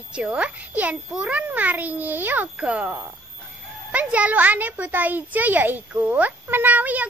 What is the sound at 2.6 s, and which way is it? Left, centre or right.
A child's voice, centre.